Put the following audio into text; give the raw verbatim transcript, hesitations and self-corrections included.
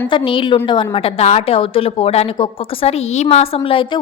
అంత నీళ్లు ఉండవు అనమాట దాటి అవతల పోవడానికి. ఒక్కొక్కసారి ఈ మాసంలో అయితే.